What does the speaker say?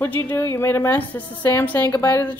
What'd you do? You made a mess? This is Sam saying goodbye to the